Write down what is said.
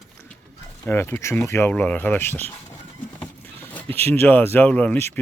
Evet, uçumluk yavrular arkadaşlar. İkinci ağız yavruların hiçbir